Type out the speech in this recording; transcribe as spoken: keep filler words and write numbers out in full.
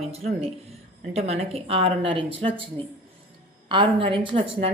ఇంచులు ఉంది. అంటే మనకి ఆరున్నర ఇంచులు వచ్చింది. ఆరున్నర ఇంచులు వచ్చింది.